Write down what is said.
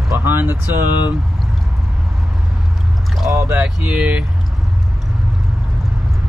Behind the tub, all back here.